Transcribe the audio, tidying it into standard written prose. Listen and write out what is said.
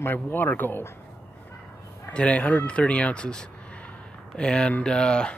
My water goal today, 130 ounces, and